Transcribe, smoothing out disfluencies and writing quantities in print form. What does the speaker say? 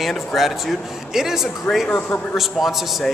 Hand of gratitude, it is a great or appropriate response to say,